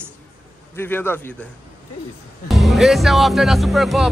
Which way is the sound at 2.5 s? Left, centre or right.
Centre.